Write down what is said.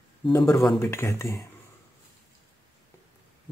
Number 1 bit कहते हैं।